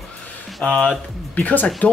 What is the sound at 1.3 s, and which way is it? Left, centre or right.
Speech, left.